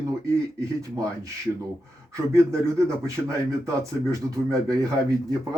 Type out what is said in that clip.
І Гетьманщину. Що бідна людина починає метатися між двома берегами Дніпра.